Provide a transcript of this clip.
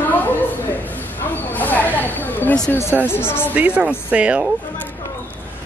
Let me see what size this is. These on sale?